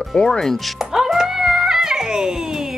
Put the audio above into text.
Orange. Okay.